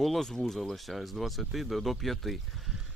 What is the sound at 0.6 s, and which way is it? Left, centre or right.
Speech, centre.